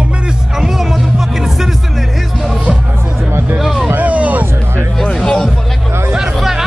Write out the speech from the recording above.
I'm more motherfucking citizen than his motherfucking. Over. Matter of fact,